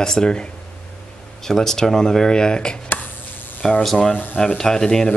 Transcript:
Capacitor. So let's turn on the Variac. Power's on. I have it tied to the end of